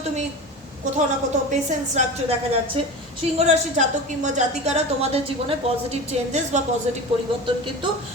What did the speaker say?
তুমি কোথাও না কোথাও পেশেন্স রাখছো দেখা যাচ্ছে। সিংহ রাশি জাতক কিংবা জাতিকারা, তোমাদের জীবনে পজিটিভ চেঞ্জেস বা পজিটিভ পরিবর্তন কিন্তু।